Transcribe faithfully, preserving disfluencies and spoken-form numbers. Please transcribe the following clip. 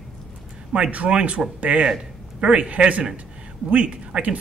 My drawings were bad, very hesitant, weak. I can